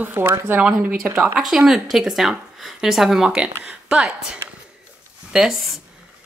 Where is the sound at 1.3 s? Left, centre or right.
Centre.